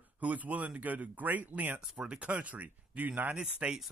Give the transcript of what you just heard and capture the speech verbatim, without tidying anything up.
who is willing to go to great lengths for the country, the United States.